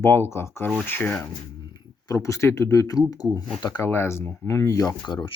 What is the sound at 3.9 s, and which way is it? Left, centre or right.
Speech, left.